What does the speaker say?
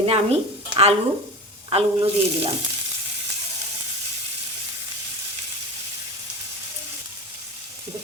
আমি আলুগুলো দিয়ে দিলাম।